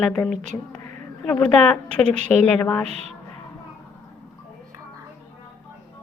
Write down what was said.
Için. Sonra burada çocuk şeyleri var.